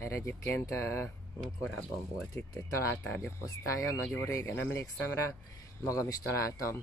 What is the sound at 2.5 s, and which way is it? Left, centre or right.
Speech, left.